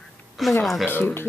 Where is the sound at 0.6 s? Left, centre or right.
Centre.